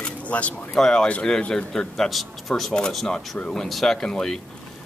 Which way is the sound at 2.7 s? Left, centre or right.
Centre.